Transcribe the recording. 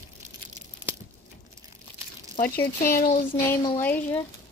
What's your channel's name, Malaysia?